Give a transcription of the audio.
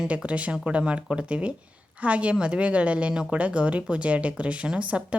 Decoration ಕೂಡ ಮಾಡಿಕೊಡ್ತೀವಿ. ಹಾಗೆ ಮದುವೆಗಳಲ್ಲಿನೂ ಕೂಡ ಗೌರಿ ಪೂಜೆಯ ಡೆಕೋರೇಷನು ಸಪ್ತ.